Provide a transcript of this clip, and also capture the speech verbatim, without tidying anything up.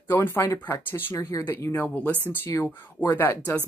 Go and find a practitioner here that you know will listen to you, or that does